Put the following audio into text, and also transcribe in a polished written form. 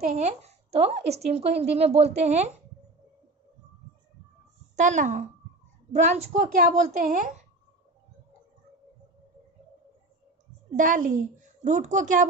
हैं? तो स्टीम को हिंदी में बोलते हैं तना। ब्रांच को क्या बोलते हैं? डाली। रूट को क्या?